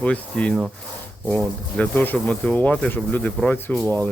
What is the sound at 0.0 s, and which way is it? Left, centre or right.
Speech, left.